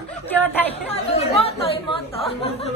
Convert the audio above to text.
兄弟。妹、妹。